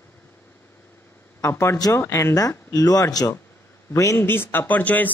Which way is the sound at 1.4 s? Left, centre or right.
Left.